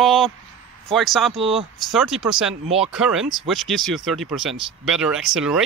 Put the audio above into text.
For example, 30% more current, which gives you 30% better acceleration.